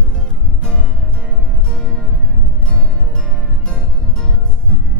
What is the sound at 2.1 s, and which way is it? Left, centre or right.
Music, right.